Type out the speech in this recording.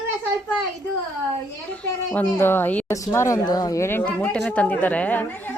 ಸ್ವಲ್ಪ ಇದು ಏರುಪೇರು. ಒಂದು ಐದು, ಸುಮಾರು ಒಂದು ಏಳೆಂಟು ಮೂಟೆನೇ ತಂದಿದ್ದಾರೆ.